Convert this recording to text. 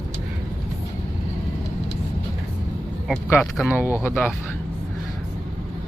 Обкатка нового DAF.